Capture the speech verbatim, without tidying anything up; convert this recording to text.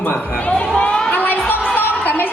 อะครับ อะไรส้มๆแต่ไม่